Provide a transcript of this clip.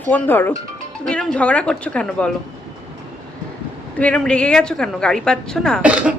Phone ধরো। তুমি এরকম ঝগড়া করছো কেন বলো? তুমি এরকম রেগে গেছো কেন? গাড়ি পাচ্ছ না?